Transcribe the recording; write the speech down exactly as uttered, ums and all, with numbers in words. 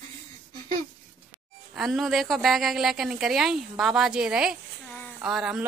अन्नू देखो बैग वैग लेके निकल आई, बाबा जी रहे और हम।